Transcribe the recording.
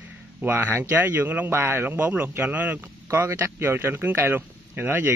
Và hạn chế dương cái lóng 3 lóng 4 luôn cho nó có cái chắc vô cho nó cứng cây luôn. Thì nói gì.